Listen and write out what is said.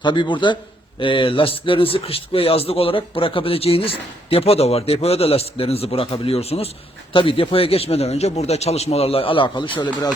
Tabii burada lastiklerinizi kışlık ve yazlık olarak bırakabileceğiniz depo da var. Depoya da lastiklerinizi bırakabiliyorsunuz. Tabii depoya geçmeden önce burada çalışmalarla alakalı şöyle biraz.